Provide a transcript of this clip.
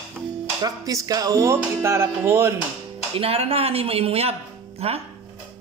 Practice ka og gitara pohon. Inaharanahan nimo imong uyab, ha?